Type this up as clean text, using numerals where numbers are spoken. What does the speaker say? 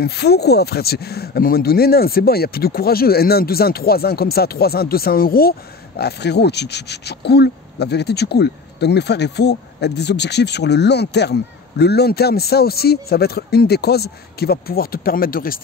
Fou, quoi, frère. À un moment donné, non, c'est bon, il n'y a plus de courageux. Un an, 2 ans, 3 ans, comme ça, 3 ans, 200 euros. Ah, frérot, tu coules. La vérité, tu coules. Donc, mes frères, il faut être des objectifs sur le long terme. Le long terme, ça aussi, ça va être une des causes qui va pouvoir te permettre de rester.